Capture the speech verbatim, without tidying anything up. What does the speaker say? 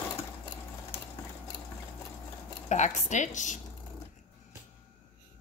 Back stitch.